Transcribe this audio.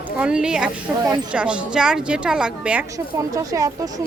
Only 150, যার যেটা লাগবে 150-এ এত।